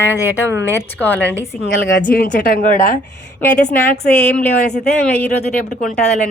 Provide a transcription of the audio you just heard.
చేయటం నేర్చుకోవాలండి, సింగిల్గా జీవించటం కూడా. అయితే స్నాక్స్ ఏం లేవు అనేసి అయితే ఇంకా ఈ రోజు రేపటికి ఉంటుందిలే.